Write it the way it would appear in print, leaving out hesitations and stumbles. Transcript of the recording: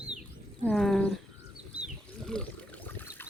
Ha.